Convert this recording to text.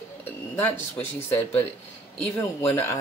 Not just what she said, but even when